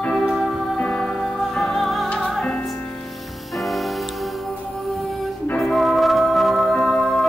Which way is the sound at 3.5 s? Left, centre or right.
Centre.